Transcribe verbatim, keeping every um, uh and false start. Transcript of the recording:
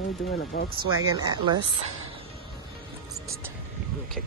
We're doing a Volkswagen Atlas. Let me kick.